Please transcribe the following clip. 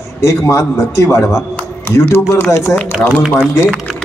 एक मान नक्की वाढवा. यूट्यूबवर जायचं आहे, राहुल मांडगे.